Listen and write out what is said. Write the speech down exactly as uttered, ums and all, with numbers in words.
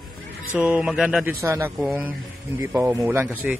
So maganda din sana kung hindi pa umulan kasi.